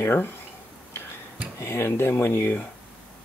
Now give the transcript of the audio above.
Here. And then when you